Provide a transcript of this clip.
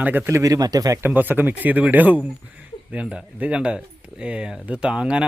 ചാണകത്തിൽ ഇവർ മറ്റേ ഫാക്ടംഫോസൊക്കെ മിക്സ് ചെയ്ത് വിടുകയും. ഇത് കണ്ട, ഇത് താങ്ങാൻ.